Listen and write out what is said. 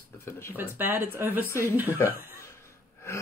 The finish line. If it's bad, it's over soon. Yeah.